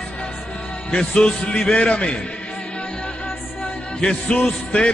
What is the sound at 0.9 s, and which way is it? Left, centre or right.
Speech, left.